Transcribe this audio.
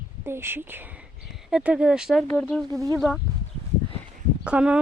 Değişik. Evet arkadaşlar, gördüğünüz gibi yılan. Kanal.